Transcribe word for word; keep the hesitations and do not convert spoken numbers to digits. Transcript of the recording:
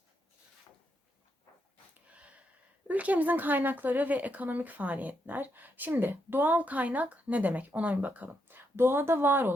Ülkemizin kaynakları ve ekonomik faaliyetler. Şimdi doğal kaynak ne demek? Ona bir bakalım. Doğada var olan